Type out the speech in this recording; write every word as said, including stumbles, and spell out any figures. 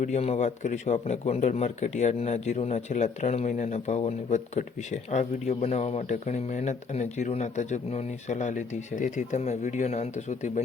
વિડીયોમાં વાત કરીશું આપણે ગોંડલ માર્કેટ યાર્ડના જીરુના છેલ્લા ત્રણ મહિનાના ભાવોની વધઘટ વિશે. આ વિડીયો બનાવવા માટે ઘણી મહેનત અને જીરુના તજજ્ઞોની સલાહ લીધી છે, તેથી તમે વિડીયોના અંત સુધી.